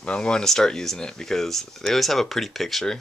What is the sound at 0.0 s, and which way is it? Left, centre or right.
Speech, centre.